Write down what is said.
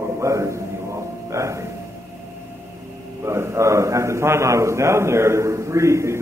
Letters, and he lost his backing. But at the time I was down there, there were three.